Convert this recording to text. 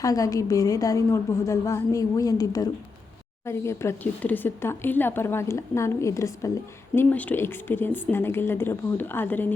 ಹಾಗಾಗಿ ಬೇರೆ ದಾರಿ ನೋಡಬಹುದಲ್ವಾ ನೀವು ಎಂದಿದ್ದರು. ಅವರಿಗೆ ಪ್ರತ್ಯುತ್ತರಿಸುತ್ತಾ, ಇಲ್ಲ ಪರವಾಗಿಲ್ಲ, ನಾನು ಎದುರಿಸಬಲ್ಲೆ. ನಿಮ್ಮಷ್ಟು ಎಕ್ಸ್ಪೀರಿಯೆನ್ಸ್ ನನಗಿಲ್ಲದಿರಬಹುದು. ಆದರೆ.